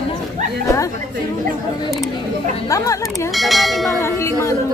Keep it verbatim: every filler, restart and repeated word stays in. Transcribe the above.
Ha? Tama lang yan. Tama ni mga hiling mga.